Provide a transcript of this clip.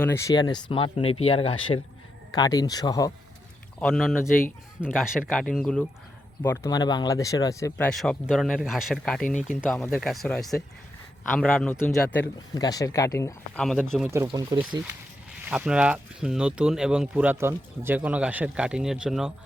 Indonesian smart Napier ঘাসের cutting সহ অন্যান্য যেই ঘাসের কাটিংগুলো বর্তমানে বাংলাদেশে রয়েছে, প্রায় সব ধরনের ঘাসের কাটিংই কিন্তু আমাদের কাছে রয়েছে। আমরা নতুন জাতের ঘাসের কাটিং আমাদের জমিতে রোপণ করেছি। আপনারা নতুন এবং পুরাতন যে কোনো ঘাসের কাটিংয়ের জন্য।